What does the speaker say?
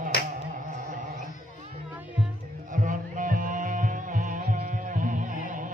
Rono.